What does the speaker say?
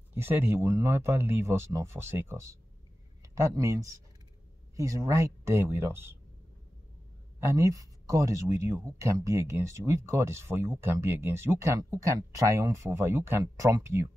He said he will never leave us nor forsake us. That means he's right there with us. And if God is with you, who can be against you? If God is for you, who can be against you? Who can triumph over you? Who can trump you?